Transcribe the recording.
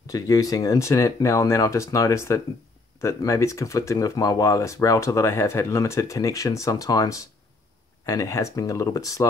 To using the internet now and then, I've just noticed that maybe it's conflicting with my wireless router that I have had limited connection sometimes, and it has been a little bit slow.